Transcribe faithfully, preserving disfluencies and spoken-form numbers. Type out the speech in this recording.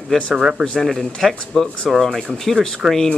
This are represented in textbooks or on a computer screen.